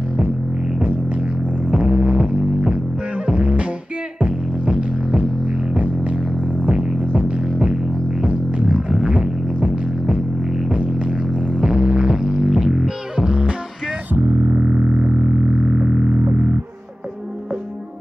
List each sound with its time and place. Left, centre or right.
1.7 s music: right
6.7 s music: right
14.1 s music: right
14.5 s music: right